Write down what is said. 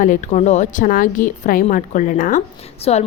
ಇಟ್ಕೊಂಡು ಚೆನ್ನಾಗಿ ಫ್ರೈ ಮಾಡ್ಕೊಳ್ಳೋಣ. ಸೊ.